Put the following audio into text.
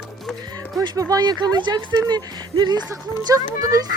Koş, baban yakalayacak seni. Nereye saklanacağız? Burada da.